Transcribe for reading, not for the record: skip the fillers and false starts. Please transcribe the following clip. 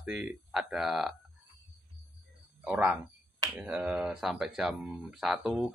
Pasti ada orang sampai jam 1.